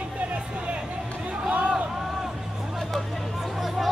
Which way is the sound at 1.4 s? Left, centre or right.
Right.